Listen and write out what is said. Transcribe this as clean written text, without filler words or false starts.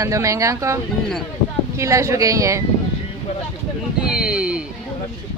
Sendomeng ankò? Non. Ki laj ou genyen? M gen.